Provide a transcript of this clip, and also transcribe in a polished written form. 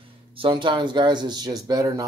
Sometimes, guys, it's just better not.